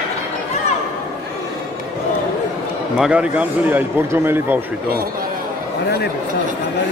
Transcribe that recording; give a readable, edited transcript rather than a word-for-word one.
მაგარი გამძლეა ის ბორჯომელი ბავშვი თო. არ ანებებს თავს, მაგარი.